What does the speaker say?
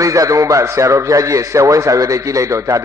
ဋိစ္စသမုပ္ပါဒ်ဆရာတော်ဘုရားကြီးရဲ့စက်ဝိုင်းစာရွက်တဲ့ကြည့်လိုက်တော့ဒါ။